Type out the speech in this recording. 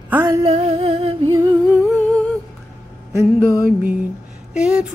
I love you, and I mean it.